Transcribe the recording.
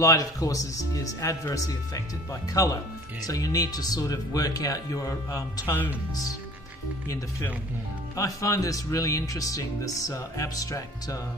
Light, of course, is adversely affected by color, so you need to sort of work out your tones in the film. I find this really interesting, this abstract.